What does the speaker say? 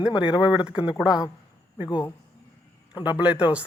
మరి 20 విడత కింద కూడా మీకు డబ్బులు అయితే వస్తాయి.